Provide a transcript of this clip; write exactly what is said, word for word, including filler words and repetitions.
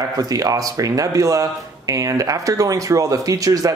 Back with the Osprey Nebula, and after going through all the features that